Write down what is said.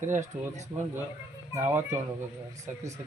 ಅಷ್ಟು ಓದಿಸ್ಕೊಂಡು ನಾವೇ ತೊಗೊಂಡು ಹೋಗೋದು ಸಕ್ರೆ.